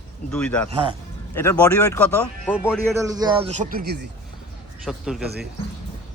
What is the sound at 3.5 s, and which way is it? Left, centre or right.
Speech, right.